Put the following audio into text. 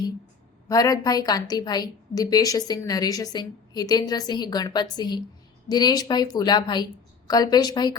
Bharatbhai Kantibhai, દીપેશસિંહ નરેશસિંહ, Hitendrasinh Ganpatsinh, Dineshbhai Fulabhai, Kalpeshbhai.